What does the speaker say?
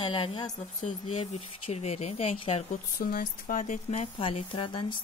Nələr yazılıb, sözlüyə bir fikir verin. Rənglər qutusundan istifadə etmək, palitradan.